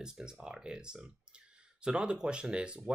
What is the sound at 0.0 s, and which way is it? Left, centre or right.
Speech, centre.